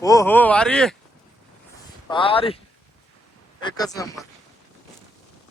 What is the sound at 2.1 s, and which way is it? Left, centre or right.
Speech, centre.